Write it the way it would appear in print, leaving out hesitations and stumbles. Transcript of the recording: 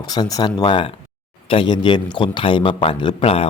สั้นๆว่า ใจเย็นๆ คนไทยมาปั่นหรือเปล่า